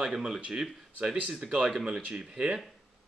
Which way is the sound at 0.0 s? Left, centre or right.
Centre.